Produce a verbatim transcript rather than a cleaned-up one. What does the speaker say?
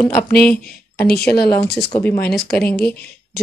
अपने initial allowances को भी माइनस करेंगे। जो।